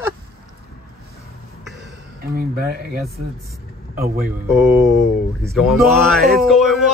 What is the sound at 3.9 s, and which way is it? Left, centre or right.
Speech, right.